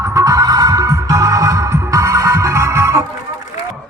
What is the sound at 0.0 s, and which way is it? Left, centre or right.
Music, right.